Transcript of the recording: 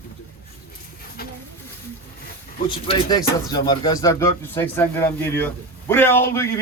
Bu çiprayı tek satacağım arkadaşlar. 480 gram geliyor. Buraya olduğu gibi.